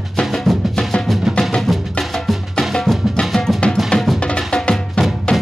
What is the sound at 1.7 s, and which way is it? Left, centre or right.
Music, centre.